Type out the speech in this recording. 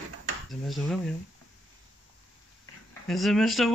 Is it Mr. William? Is it Mr.